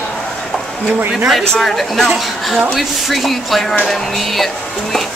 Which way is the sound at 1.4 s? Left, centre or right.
Centre.